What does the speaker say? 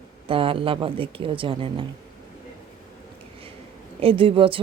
তা আল্লাহ বাদে কেউ জানে না। এই 2 বছর।